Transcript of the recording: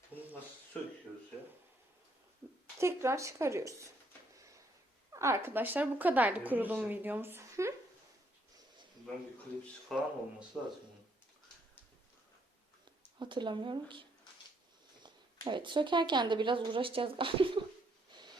Bunu nasıl söküyoruz ya? Tekrar çıkarıyoruz. Arkadaşlar, bu kadardı kurulum videomuz. Hı? Bundan bir klipsi falan olması lazım bunun. Hatırlamıyorum ki. Evet, sökerken de biraz uğraşacağız galiba.